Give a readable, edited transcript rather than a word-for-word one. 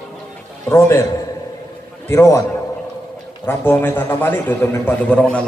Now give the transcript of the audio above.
Robert Tiroan. Rampo metanda mali' tu mempatu burungna.